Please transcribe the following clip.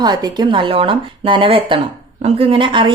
ഭാഗത്തേക്കും നല്ലോണം നനവെത്തണം. നമുക്കിങ്ങനെ.